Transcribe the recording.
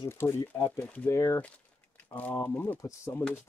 Are pretty epic there. I'm going to put some of this